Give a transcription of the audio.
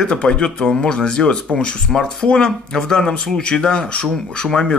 Это пойдет, можно сделать с помощью смартфона. В данном случае, да, шумомер.